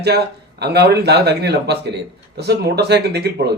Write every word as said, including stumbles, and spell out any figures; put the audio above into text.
अंगावरील दागदागिने लंपास केले आहेत. तसंच मोटरसायकल देखील पळवली.